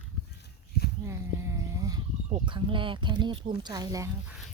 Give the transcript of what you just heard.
ปลูกครั้งแรกแค่นี้ภูมิใจแล้ว